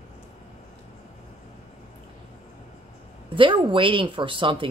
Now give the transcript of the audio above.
They're waiting for something.